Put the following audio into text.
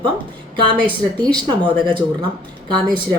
Kameshwara തീക്ഷ്ണമോദക ചൂർണം, Kameshwara.